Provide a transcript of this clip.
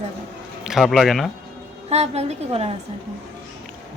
খারাপ লাগে না? খারাপ লাগলে কি করার আছে এখন?